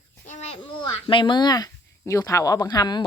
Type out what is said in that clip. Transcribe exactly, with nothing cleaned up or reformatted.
ยังไม่บัว ไม่เมื่อ อยู่เผาเอาบังหำ